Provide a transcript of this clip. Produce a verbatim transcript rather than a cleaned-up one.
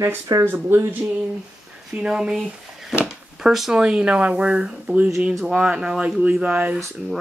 Next pair is a blue jean. If you know me personally, you know I wear blue jeans a lot, and I like Levi's and